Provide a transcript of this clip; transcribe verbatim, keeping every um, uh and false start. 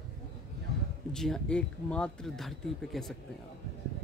जी हाँ, एकमात्र धरती पे कह सकते हैं आप।